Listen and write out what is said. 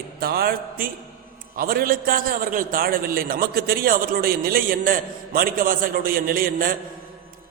தாழ்த்தி அவர்களுக்காக அவர்கள் தாழவில்லை. நமக்கு தெரியும் அவர்களுடைய நிலை என்ன, மாணிக்கவாசகருடைய நிலை என்ன.